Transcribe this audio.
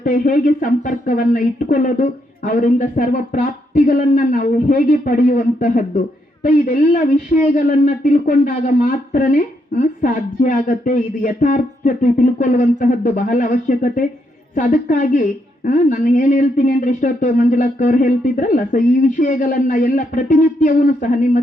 ಹೇಗೆ ಸಂಪರ್ಕವನ್ನ ಇಟ್ಕೊಳ್ಳೋದು, ಅವರಿಂದ ಸರ್ವ ಪ್ರಾಪ್ತಿಗಳನ್ನ ನಾವು ಹೇಗೆ ಪಡೆಯುವಂತಹದ್ದು, ಇದೆಲ್ಲ ವಿಷಯಗಳನ್ನ ತಿಳ್ಕೊಂಡಾಗ ಮಾತ್ರನೇ ಸಾಧ್ಯ ಆಗತ್ತೆ. ಇದು ಯಥಾರ್ಥತೆ ತಿಳ್ಕೊಳ್ಳುವಂತಹದ್ದು ಬಹಳ ಅವಶ್ಯಕತೆ. ಸೊ ಅದಕ್ಕಾಗಿ ನಾನು ಏನ್ ಹೇಳ್ತೀನಿ ಅಂದ್ರೆ, ಇಷ್ಟೊತ್ತು ಮಂಜುಳಕ್ಕ ಅವ್ರು ಹೇಳ್ತಿದ್ರಲ್ಲ, ಸೊ ಈ ವಿಷಯಗಳನ್ನ ಎಲ್ಲ ಪ್ರತಿನಿತ್ಯವೂ ಸಹ ನಿಮ್ಮ.